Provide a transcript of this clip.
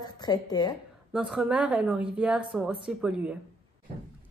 Traitée. Notre mer et nos rivières sont aussi polluées.